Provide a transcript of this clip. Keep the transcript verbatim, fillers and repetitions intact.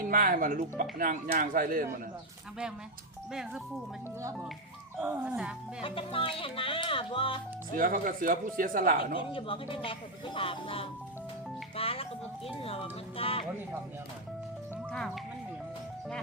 มาให้มันลูกปะย่างย่างใส่เลยมันน่ะ เอาแบ่งไหมแบ่งข้าวปูไหมเรือบ่ ภาษาแบ่ง มันจะน้อยหนนะบ่ เสือเขาก็เสือผู้เสียสละเนาะ กินอยู่บอกเขาจังได๋ผมไปถามเรา กาแล้วก็บ่กินเรามันกล้า ข้าวมันเหนียว